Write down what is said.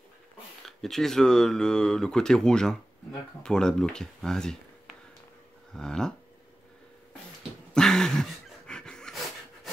Utilise le côté rouge, hein, pour la bloquer. Vas-y. Voilà.